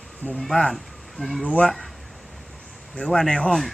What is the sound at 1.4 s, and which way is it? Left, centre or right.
Speech, left.